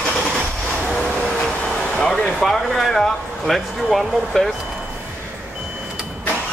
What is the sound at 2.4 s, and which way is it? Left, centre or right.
Speech, centre.